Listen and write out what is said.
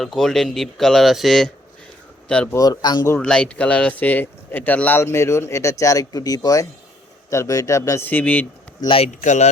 Golden deep colour আছে, তারপর আঙ্গুর লাইট কালার আছে, এটা লাল মেরুন, এটা চার একটু ডিপ হয়। তারপর এটা আপনার সিবিট লাইট কালার।